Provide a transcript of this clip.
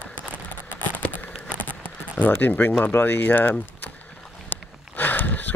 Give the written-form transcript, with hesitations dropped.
And I didn't bring my bloody